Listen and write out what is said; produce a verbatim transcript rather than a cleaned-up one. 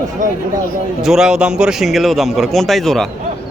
জোড়াও দাম করে, সিঙ্গেলেও দাম করে। কোনটাই জোড়া?